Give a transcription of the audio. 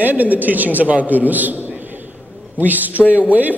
And in the teachings of our gurus, we stray away.